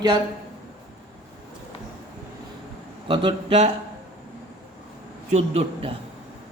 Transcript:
কতটা? 14টা।